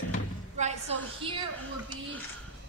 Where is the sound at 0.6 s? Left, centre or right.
Centre.